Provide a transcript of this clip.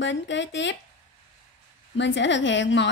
Bính kế tiếp. Mình sẽ thực hiện mỗi.